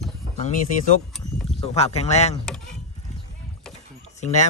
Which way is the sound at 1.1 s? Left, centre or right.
Centre.